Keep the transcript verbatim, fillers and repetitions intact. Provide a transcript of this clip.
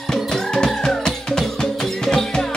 (no speech)